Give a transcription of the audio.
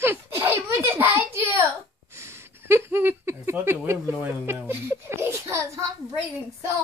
Hey, what did I do? I felt the wind blowing on that one. Because I'm breathing so